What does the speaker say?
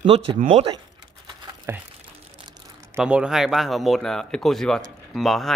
Nốt chuyển mốt đấy. Đây. Và 1, 2, 3 và 1 là Eco Reverb, M2.